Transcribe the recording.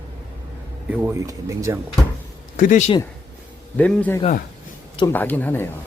요거 이렇게 냉장고. 그 대신 냄새가 좀 나긴 하네요.